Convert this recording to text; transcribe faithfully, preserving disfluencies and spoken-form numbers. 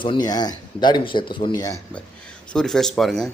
சொன்னியே, தாடி மிஷயத்தை சொன்னியே. சூரி ஃபேஸ் பாருங்கள்.